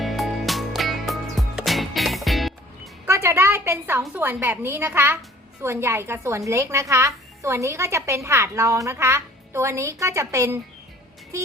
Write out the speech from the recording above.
ก็จะได้เป็นสองส่วนแบบนี้นะคะ ส่วนใหญ่กับส่วนเล็กนะคะ ส่วนนี้ก็จะเป็นถาดรองนะคะ ตัวนี้ก็จะเป็น ที่